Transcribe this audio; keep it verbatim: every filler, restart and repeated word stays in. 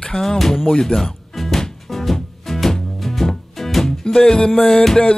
Cows won't mow you down. There's a man, there's